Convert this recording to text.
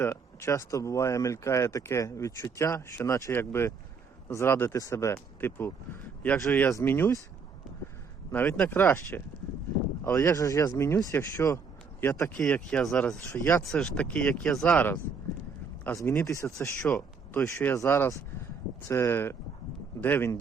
Часто буває, мелькає таке відчуття, що наче якби зрадити себе. Типу, як же я змінюсь? Навіть на краще. Але як же ж я змінюсь, якщо я такий, як я зараз, що я це ж такий, як я зараз. А змінитися це що? Той, що я зараз, це де він?